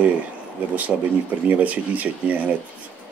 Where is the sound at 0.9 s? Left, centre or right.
Centre.